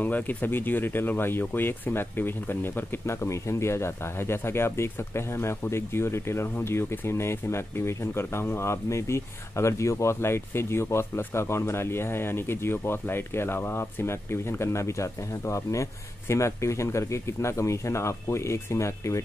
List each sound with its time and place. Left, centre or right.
0.0 s speech: left